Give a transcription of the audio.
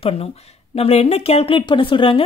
பண்ணோம். நம்மளை என்ன கேல்குலேட் பண்ண சொல்கிறாங்க?